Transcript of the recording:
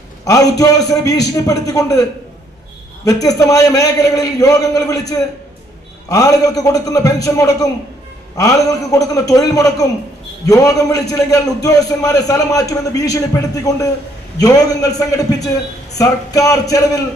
ആ ഉദ്യോഗസ്ഥരെ ഭീഷണിപ്പെടുത്തിക്കൊണ്ട് വ്യത്യസ്തമായ മേഖലകളിൽ യോഗങ്ങൾ വിളിച്ച് ആളുകൾക്ക് കൊടുക്കുന്ന പെൻഷൻ മുടക്കും, ആളുകൾക്ക് കൊടുക്കുന്ന തൊഴിൽ മുടക്കും, യോഗം വിളിച്ചില്ലെങ്കിൽ ഉദ്യോഗസ്ഥന്മാരെ സ്ഥലം മാറ്റുമെന്ന് ഭീഷണിപ്പെടുത്തിക്കൊണ്ട് യോഗങ്ങൾ സംഘടിപ്പിച്ച് സർക്കാർ ചെലവിൽ.